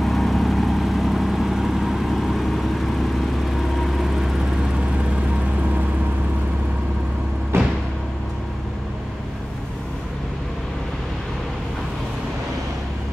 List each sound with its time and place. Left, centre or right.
0.0 s vehicle: centre
7.5 s music: right